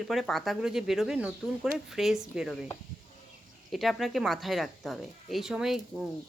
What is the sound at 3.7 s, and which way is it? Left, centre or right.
Speech, centre.